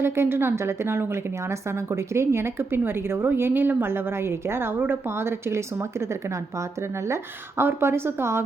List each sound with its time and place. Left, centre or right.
0.0 s a woman's voice: right
7.1 s a woman's voice: right